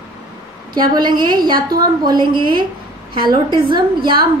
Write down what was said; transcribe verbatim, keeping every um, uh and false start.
क्या बोलेंगे? या तो हम बोलेंगे हेलोटिज्म या हम।